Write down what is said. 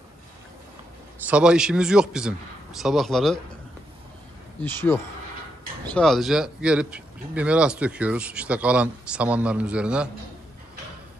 Sabah işimiz yok bizim. Sabahları iş yok. Sadece gelip bir melas döküyoruz. İşte kalan samanların üzerine.